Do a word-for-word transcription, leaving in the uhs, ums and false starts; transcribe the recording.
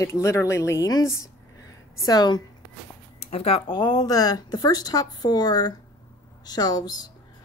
It literally leans. So I've got all the, the first top four shelves.